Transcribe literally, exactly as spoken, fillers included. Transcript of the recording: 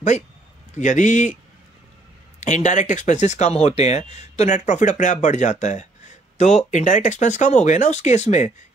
भाई यदि indirect expenses कम होते हैं तो नेट प्रॉफिट अपने आप बढ़ जाता है, तो इनडायरेक्ट एक्सपेंस कम हो गए ना उस केस में।